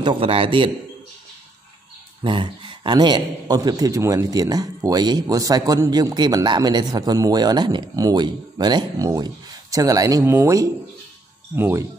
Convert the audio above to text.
ទុកដដែលទៀតណា។ អានេះអូនប្រៀបធៀបជាមួយនេះទៀតណា ព្រោះអីព្រោះស្វ័យគុណយើងគេបណ្ដាក់មានន័យស្វ័យគុណ1អូនណា នេះ1មែនទេ1 អញ្ចឹងកន្លែងនេះ1 1។